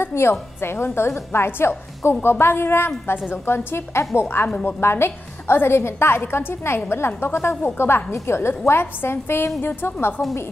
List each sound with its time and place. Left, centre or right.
0.0 s a woman's voice: left